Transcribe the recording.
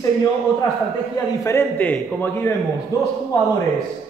Diseñó otra estrategia diferente, como aquí vemos, dos jugadores.